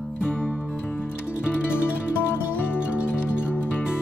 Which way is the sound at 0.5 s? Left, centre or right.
Left.